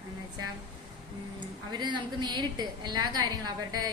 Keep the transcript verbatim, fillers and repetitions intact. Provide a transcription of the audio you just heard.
എന്ന് വെച്ചാൽ അവർ നമുക്ക് നേരിട്ട് എല്ലാ കാര്യങ്ങളും അവരുടെ.